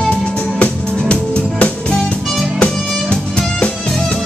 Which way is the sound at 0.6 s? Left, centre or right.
Left.